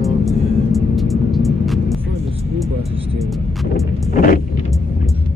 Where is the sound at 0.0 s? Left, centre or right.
Centre.